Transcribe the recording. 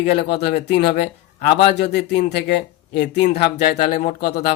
গেলে কত হবে? 3 হবে। আবার যদি 3 থেকে 3 ধাপ যায় তাহলে মোট কত ধাপ?